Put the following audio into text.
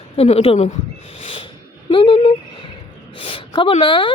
এটাও নাও, নাও নাও নাও, খাবো না।